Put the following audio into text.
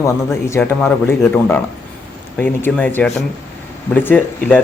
വന്നത് ഈ ചേട്ടന്മാരെ വിളി കേട്ടുകൊണ്ടാണ്. അപ്പോൾ ഈ നിൽക്കുന്ന ഈ ചേട്ടൻ വിളിച്ച്.